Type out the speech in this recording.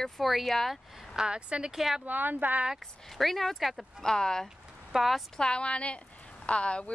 For ya. Extended cab, long box. Right now it's got the Boss plow on it. We